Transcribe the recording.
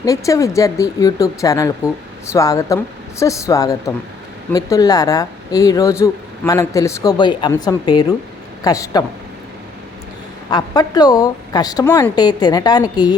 నిత్య విద్యార్థి యూట్యూబ్ ఛానల్కు స్వాగతం, సుస్వాగతం. మిత్రులారా, ఈరోజు మనం తెలుసుకోబోయే అంశం పేరు కష్టం. అప్పట్లో కష్టము అంటే తినటానికి.